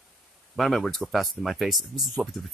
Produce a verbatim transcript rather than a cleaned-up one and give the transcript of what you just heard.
Why do my words go faster than my face? This is what.